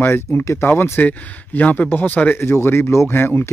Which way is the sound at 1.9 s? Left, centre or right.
Left.